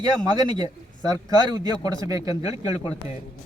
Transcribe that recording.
ಮಗನಿಗೆ ಸರ್ಕಾರಿ ಉದ್ಯೋಗ ಕೊಡಿಸಬೇಕಂತೇಳಿ ಕೇಳಿಕೊಳ್ತೇವೆ.